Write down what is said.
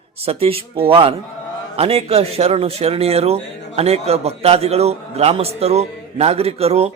ಸತೀಶ್ ಪವಾರ್, ಅನೇಕ ಶರಣು ಶರಣಿಯರು, ಅನೇಕ ಭಕ್ತಾದಿಗಳು, ಗ್ರಾಮಸ್ಥರು, ನಾಗರಿಕರು.